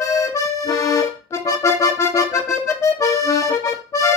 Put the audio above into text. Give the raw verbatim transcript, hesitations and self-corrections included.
(no speech)